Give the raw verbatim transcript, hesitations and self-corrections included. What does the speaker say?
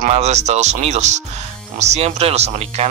Armada de Estados Unidos. Como siempre, los americanos.